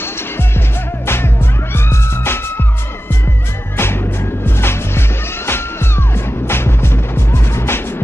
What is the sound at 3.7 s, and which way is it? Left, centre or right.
Music, left.